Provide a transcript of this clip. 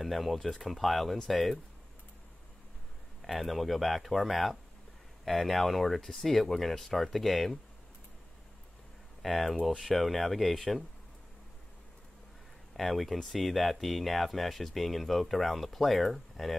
And then we'll just compile and save. And then we'll go back to our map. And now in order to see it, we're going to start the game. And we'll show navigation. And we can see that the NavMesh is being invoked around the player. And